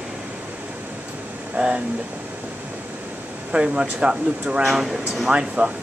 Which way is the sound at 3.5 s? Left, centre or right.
Centre.